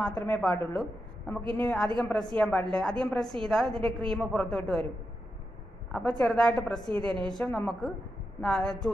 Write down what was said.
മാത്രമേ പാടുള്ളൂ. നമുക്കിനി അധികം പ്രസ് ചെയ്യാൻ പാടില്ല. അധികം പ്രസ് ചെയ്താൽ ഇതിന്റെ ക്രീം പുറത്തോട്ട് വരും. അപ്പോൾ ചെറുതായിട്ട് പ്രസ് ചെയ്തതിന് ശേഷം നമുക്ക്.